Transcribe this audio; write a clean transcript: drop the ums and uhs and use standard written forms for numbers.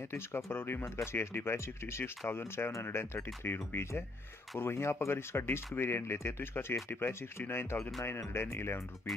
तो इसका फरवरी मंथ का CSD price 66,733 rupees है। और वहीं आप अगर इसका डिस्क वेरिएंट लेते हैं तो इसका CSD price 69,911 rupees.